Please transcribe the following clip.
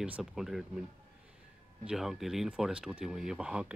सब कॉन्टिनेंट में जहाँ के रेन फॉरेस्ट होते हुए ये वहाँ के।